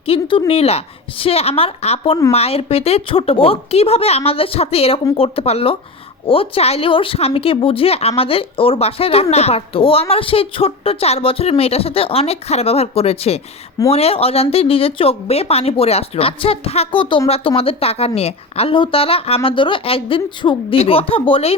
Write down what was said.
কিন্তু নীলা, সে আমার আপন মায়ের পেটে ছোট বোন, ও কিভাবে আমাদের সাথে এরকম করতে পারলো? ও চাইলে ওর স্বামীকে বুঝিয়ে আমাদের ওর বাসায় রাখতে পারতো। ও আমার সেই ছোট্ট 4 বছরের মেয়েটার সাথে অনেক খারাপ ব্যবহার করেছে। মনের অজান্তে নিজের চোখ বেয়ে পানি পড়ে আসলো। আচ্ছা থাকো তোমরা তোমাদের টাকা নিয়ে, আল্লাহ তাআলা আমাদেরও একদিন সুখ দিবে। কথা বলেই।